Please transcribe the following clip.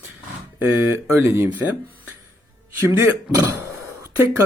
Öyle diyeyim size. Şimdi tek